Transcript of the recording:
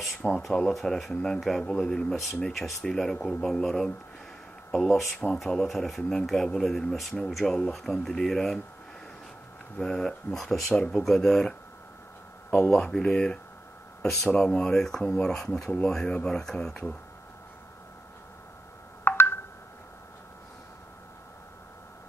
Subhanahu taala tərəfindən qəbul edilməsini, kəsdikləri qurbanların Allah Subhanahu taala tərəfindən qəbul edilməsini uca Allahdan diləyirəm və müxtəsər bu qədər. Allah bilir. Əssalamu aleykum və rəhmətullahi və bərəkatuhu.